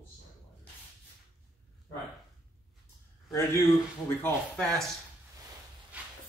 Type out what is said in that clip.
All right, we're gonna do what we call fast.